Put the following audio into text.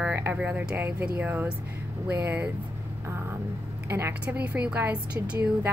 Every other day videos with an activity for you guys to do.